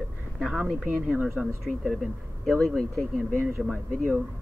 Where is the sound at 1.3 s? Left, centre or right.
Centre.